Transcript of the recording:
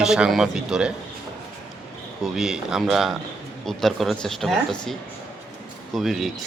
সাংমা ভিতরে খুবই আমরা উদ্ধার করার চেষ্টা করতেছি, খুবই রিস্ক।